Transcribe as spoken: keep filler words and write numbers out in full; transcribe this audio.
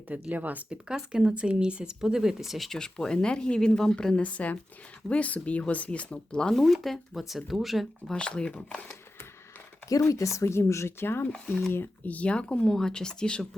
Для вас підказки на цей місяць, подивитися, що ж по енергії він вам принесе. Ви собі його, звісно, плануйте, бо це дуже важливо. Керуйте своїм життям і якомога частіше.